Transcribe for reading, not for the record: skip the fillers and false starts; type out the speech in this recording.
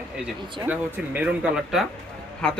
এই যে এটা হচ্ছে মেরুন কালারটা, হাতে।